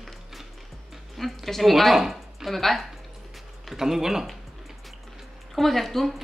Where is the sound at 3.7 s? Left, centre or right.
Centre.